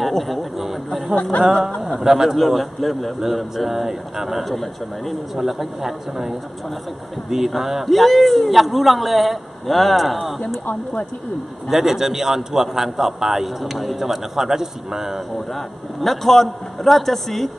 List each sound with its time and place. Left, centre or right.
0.2 s a sound: centre
2.0 s a man's voice: centre
2.3 s a man's voice: centre
3.2 s a man's voice: centre
4.5 s a man's voice: centre
11.7 s a man's voice: centre
15.3 s a man's voice: centre